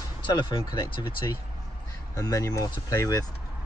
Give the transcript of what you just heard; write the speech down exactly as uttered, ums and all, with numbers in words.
Telephone connectivity and many more to play with.